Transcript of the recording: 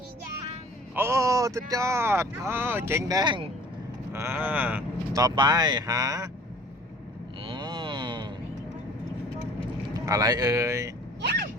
โอ้สุดยอดอ๋อเก่งแดง ต่อไปหา อะไรเอ่ย